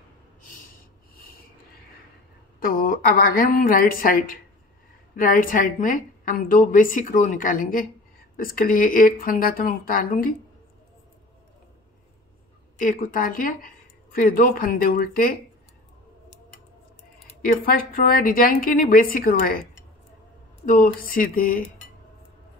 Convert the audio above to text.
तो अब आ गए हम right side. Right side में हम दो बेसिक रो निकालेंगे। उसके लिए एक फंदा तो मैं उतार लूँगी, एक उतार लिया, फिर दो फंदे उल्टे। ये फर्स्ट रो है, डिजाइन की नहीं, बेसिक रो है। दो सीधे।